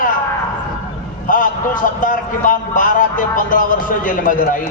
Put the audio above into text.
हा अब्दुल सत्तार किमान 12 ते 15 वर्ष जेलमध्ये राहील.